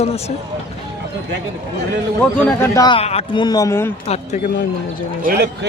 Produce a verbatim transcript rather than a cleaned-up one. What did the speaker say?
আছে। ওজন একটা আট মন ন মন। আট থেকে নয় মন ওজন আছে।